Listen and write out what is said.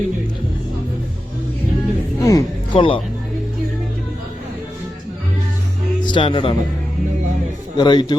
കൊള്ളാം, സ്റ്റാൻഡേർഡ് ആണ്. റേറ്റ്.